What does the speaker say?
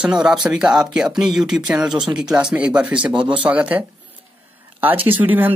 और आप सभी का आपके अपने YouTube channel रोशन की क्लास में एक बार फिर से बहुत बहुत स्वागत है। आज की इस वीडियो में हम